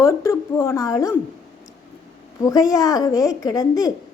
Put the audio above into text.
தோற்றுப்போனாலும் புகையாகவே கிடந்து.